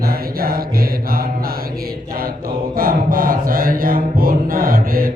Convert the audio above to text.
Neyya gehaṃ na hi jātu gabbhaseyyaṃ punaretīti.